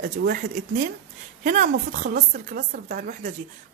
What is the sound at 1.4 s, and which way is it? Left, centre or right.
A woman's voice, right.